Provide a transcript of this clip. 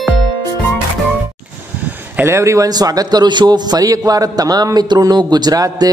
Hello everyone, સ્વાગત કરું છું ફરી એકવાર તમામ મિત્રોનું ગુજરાત.